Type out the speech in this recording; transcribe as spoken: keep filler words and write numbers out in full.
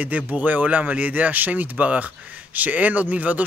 ידי בורא עולם, על ידי השם יתברך, שאין עוד מלבדו.